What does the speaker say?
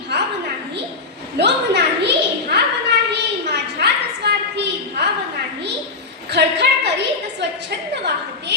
भाव नाही, लोभ नाही, हाव नाही, माझ्यात स्वार्थी भाव नाही. खळखळ करीत स्वच्छंद वाहते.